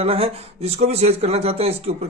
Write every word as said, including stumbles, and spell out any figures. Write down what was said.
है। जिसको भी साइज करना चाहते हैं इसके ऊपर।